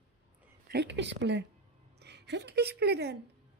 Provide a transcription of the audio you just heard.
Ga je kwispelen? Ga je kwispelen dan?